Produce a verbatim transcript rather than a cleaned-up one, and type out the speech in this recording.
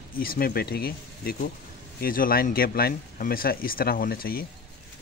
इसमें बैठेगी। देखो ये जो line, gap line हमेशा इस तरह होना चाहिए।